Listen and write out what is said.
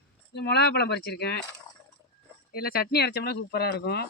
இந்த மிளகா பழம் பறிச்சிருக்கேன். இதில் சட்னி அரைச்சோம்னா சூப்பராக இருக்கும்.